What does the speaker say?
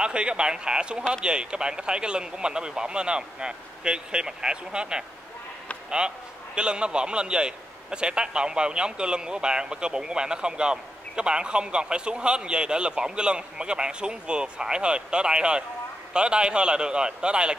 Khi các bạn thả xuống hết gì, các bạn có thấy cái lưng của mình nó bị võng lên không? Nè, khi mà thả xuống hết nè. Đó, cái lưng nó võng lên gì? Nó sẽ tác động vào nhóm cơ lưng của các bạn và cơ bụng của bạn nó không gồng. Các bạn không cần phải xuống hết gì để là võng cái lưng, mà các bạn xuống vừa phải thôi, tới đây thôi. Tới đây thôi là được rồi, tới đây là.